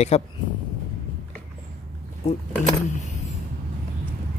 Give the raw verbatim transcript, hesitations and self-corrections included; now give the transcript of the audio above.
ครับ